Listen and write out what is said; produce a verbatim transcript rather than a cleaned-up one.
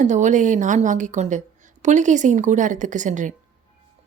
அந்த ஓலையை நான் வாங்கிக் கொண்டு புலிகேசியின் கூடாரத்துக்கு சென்றேன்.